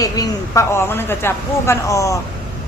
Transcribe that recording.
ขวิ่งปะออกมันก็จับคู่กันออก